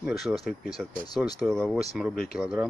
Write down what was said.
Ну, решил оставить 55. Соль стоила 8 рублей килограмм.